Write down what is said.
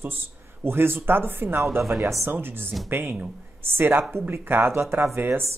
O resultado final da avaliação de desempenho será publicado através